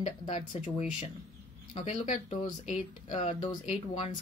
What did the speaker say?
That situation. Okay, look at those eight ones.